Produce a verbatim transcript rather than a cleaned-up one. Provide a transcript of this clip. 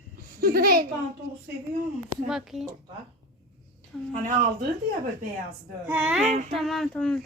Yeşil pantolu seviyor musun sen? Bakayım. Burada. Hani aldığı ya böyle beyaz böyle. He, tamam tamam.